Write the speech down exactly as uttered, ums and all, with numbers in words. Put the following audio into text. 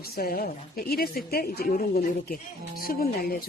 없어요. 이랬을 때 이제 요런 건 이렇게 수분 날려주고.